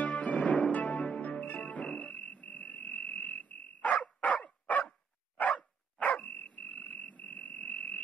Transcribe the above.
(no speech)